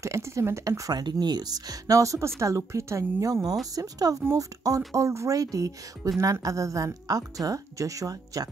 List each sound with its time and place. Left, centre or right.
0.0 s speech: right
1.2 s speech: right